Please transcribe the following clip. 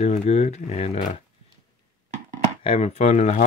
Doing good and having fun in the